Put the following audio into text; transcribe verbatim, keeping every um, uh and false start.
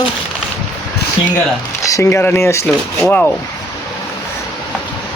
সিঙ্গারা। সিঙ্গারা নিয়ে আসলো, ওয়াও।